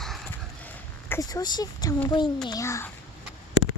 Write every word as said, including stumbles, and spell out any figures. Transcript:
그 소식 정보인데요.